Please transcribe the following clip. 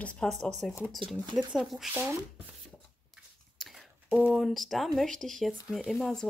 Das passt auch sehr gut zu den Glitzerbuchstaben. Und da möchte ich jetzt mir immer so